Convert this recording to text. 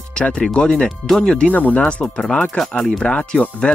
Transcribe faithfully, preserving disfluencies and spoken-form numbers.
četiri godine donio Dinamu naslov prvaka, ali i vratio